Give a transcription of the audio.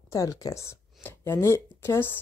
تاع الكاس، يعني كاس.